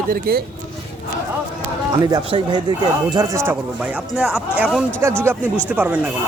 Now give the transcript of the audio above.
আমি ব্যবসায়িক ভাইদেরকে বোঝার চেষ্টা করবো ভাই, আপনি এখনকার যুগে আপনি বুঝতে পারবেন না কোনো।